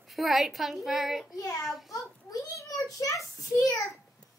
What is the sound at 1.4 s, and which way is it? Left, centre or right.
Speech, left.